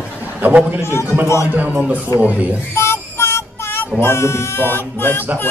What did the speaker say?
Now what we're going to do, come and lie down on the floor here. Come on, you'll be fine. Legs that way.